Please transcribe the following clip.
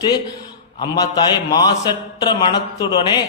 அம்மா தாய் மாசற்ற மனத்துடனே.